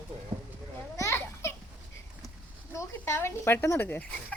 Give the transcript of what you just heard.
പെട്ടെന്ന് എടുക്ക്.